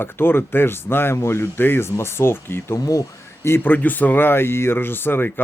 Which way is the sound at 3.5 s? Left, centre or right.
Left.